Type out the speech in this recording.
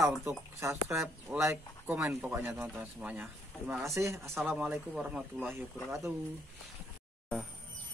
Untuk subscribe, like, komen pokoknya teman-teman semuanya. Terima kasih. Assalamualaikum warahmatullahi wabarakatuh.